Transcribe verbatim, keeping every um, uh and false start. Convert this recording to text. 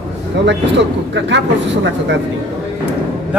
तपाईँलाई कस्तो कहाँ पर्छ जस्तो लाग्छ दार्जिलिङ?